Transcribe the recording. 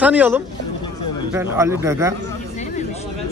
Tanıyalım. Ben Ali Dede.